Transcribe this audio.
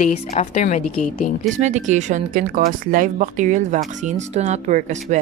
Days after medicating. This medication can cause live bacterial vaccines to not work as well.